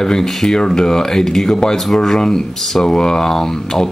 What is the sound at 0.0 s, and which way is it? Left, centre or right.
Speech, centre.